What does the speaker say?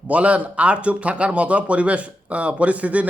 বলেন, আর চুপ থাকার মতো পরিস্থিতি।